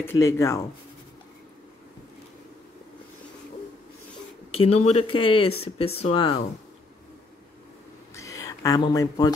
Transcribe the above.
Que legal. Que número que é esse, pessoal? A mamãe pode